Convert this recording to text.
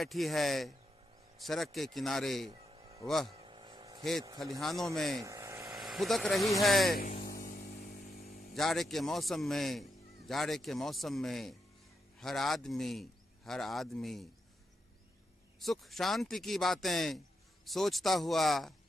बैठी है सड़क के किनारे, वह खेत खलिहानों में फुदक रही है। जाड़े के मौसम में, जाड़े के मौसम में हर आदमी, हर आदमी सुख शांति की बातें सोचता हुआ।